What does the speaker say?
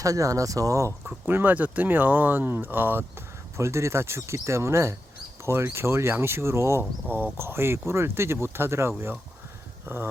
차지 않아서 그 꿀마저 뜨면 벌들이 다 죽기 때문에 벌 겨울 양식으로 거의 꿀을 뜨지 못하더라고요.